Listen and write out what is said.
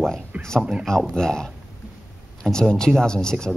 Something out there. And so in 2006, I